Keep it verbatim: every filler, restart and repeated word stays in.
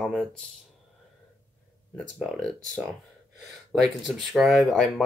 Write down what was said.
Comments. That's about it. So, like and subscribe. I might.